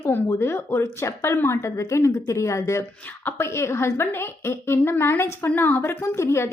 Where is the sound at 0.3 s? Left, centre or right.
Left.